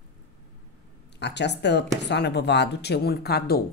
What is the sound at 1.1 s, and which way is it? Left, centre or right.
Speech, left.